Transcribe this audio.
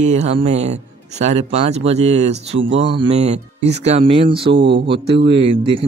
ये हमें 5:30 बजे सुबह में इसका मेन शो होते हुए देखने।